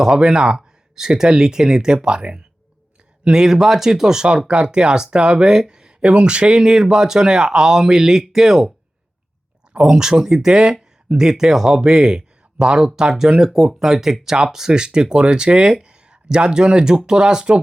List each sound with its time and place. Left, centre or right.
0.0 s speech: right
9.8 s speech: centre